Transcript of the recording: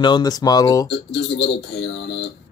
Known this model. There's a little paint on it.